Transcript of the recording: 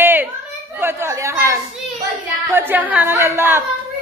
Put all your hands. Put your hand on the lap.